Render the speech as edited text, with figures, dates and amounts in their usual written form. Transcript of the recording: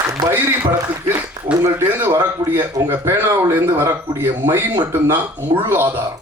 வைரி படத்துக்கு உங்கள்கிட்டேருந்து வரக்கூடிய, உங்க பேனாவிலேருந்து வரக்கூடிய மை மட்டும்தான் முழு ஆதாரம்.